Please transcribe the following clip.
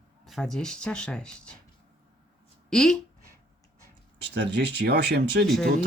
26. I 48, czyli tutaj.